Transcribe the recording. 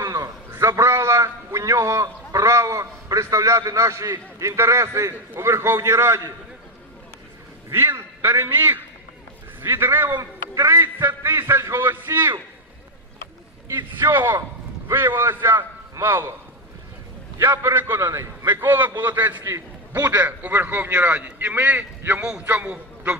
Забрала у нього право представляти наші інтереси у Верховній Раді. Він переміг з відривом 30 тисяч голосів, і цього виявилося мало. Я переконаний, Микола Булатецький буде у Верховній Раді, і ми йому в цьому